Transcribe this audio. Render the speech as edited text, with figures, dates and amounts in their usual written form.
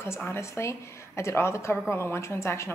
Because honestly, I did all the CoverGirl in one transaction.